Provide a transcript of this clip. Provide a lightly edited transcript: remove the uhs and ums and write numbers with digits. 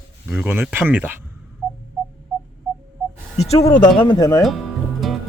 물건을 팝니다. 이쪽으로 나가면 되나요?